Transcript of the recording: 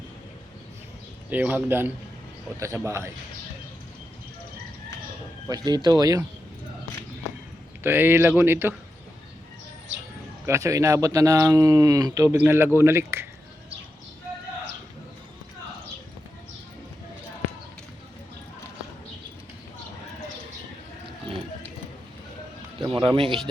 Ito yung hagdan. Punta sa bahay. Tapos dito, ayun. Ito ay lagoon ito. Kaso inabot na ng tubig ng Laguna Lake. Ayan. Ito maraming isda.